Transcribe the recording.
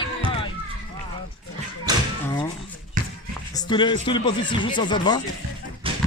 O. Z której pozycji rzuca za dwa?